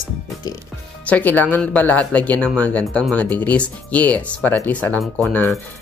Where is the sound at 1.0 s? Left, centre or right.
Centre.